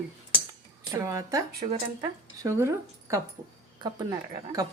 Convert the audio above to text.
తర్వాత షుగర్ ఎంత? Sugar cup, కప్పున్నర కదా.